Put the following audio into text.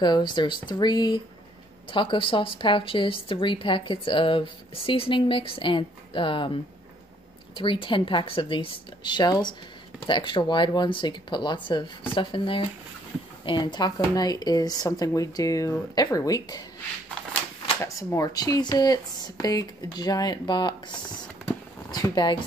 There's 3 taco sauce pouches, 3 packets of seasoning mix, and 3 10 packs of these shells, the extra wide ones, so you can put lots of stuff in there. And taco night is something we do every week. Got some more Cheez-Its, big giant box, 2 bags.